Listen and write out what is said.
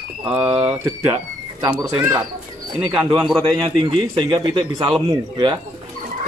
Dedak campur sentrat. Ini kandungan proteinnya tinggi sehingga pitik bisa lemu ya.